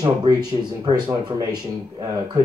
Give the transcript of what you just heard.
Breaches in personal information could